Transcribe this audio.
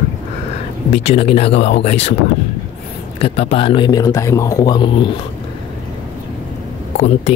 video na ginagawa ko, guys. Kahit papaano eh, meron tayong makukuhang konting.